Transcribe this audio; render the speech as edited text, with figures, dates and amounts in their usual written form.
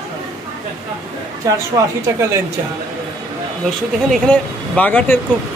480 টাকা ল্যাংচা। দর্শক দেখেন এখানে বাগাটের খুব।